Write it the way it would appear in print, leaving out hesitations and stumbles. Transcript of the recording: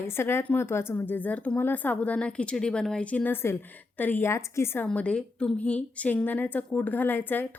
सगळ्यात महत्त्वाचं म्हणजे जर तुम्हाला साबुदाणा खिचडी बनवायची नसेल तर याच किसामध्ये तुम्ही शेंगदाण्याचा कूट घालायचा आहे.